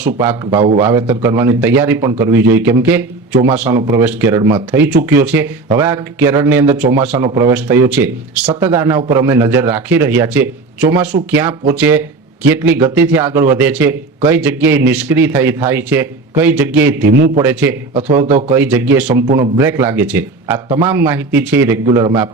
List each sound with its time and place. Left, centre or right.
0.0 s speech: centre
0.5 s a man's voice: right
0.8 s speech: centre
11.8 s speech: centre
17.0 s a man's voice: right
17.4 s speech: centre
17.9 s a man's voice: centre
18.5 s speech: centre